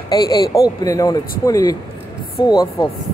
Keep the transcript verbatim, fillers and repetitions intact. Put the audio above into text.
A A opening on the twenty-fourth of